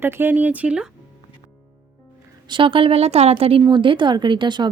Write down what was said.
খেয়ে নিয়েছিল। সকালবেলা তাড়াতাড়ির মধ্যে তরকারিটা সব।